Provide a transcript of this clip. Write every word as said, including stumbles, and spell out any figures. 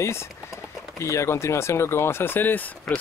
Y a continuación lo que vamos a hacer es proceder.